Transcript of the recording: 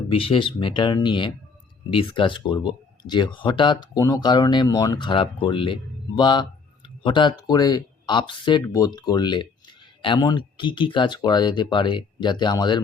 বিশেষ ম্যাটার নিয়ে ডিসকাস করব যে হঠাৎ কোনো কারণে মন খারাপ করলে বা হঠাৎ করে আপসেট বোধ করলে এমন কী কী কাজ করা যেতে পারে যাতে আমাদের।